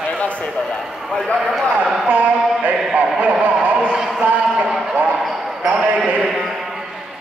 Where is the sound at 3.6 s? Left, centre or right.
Right.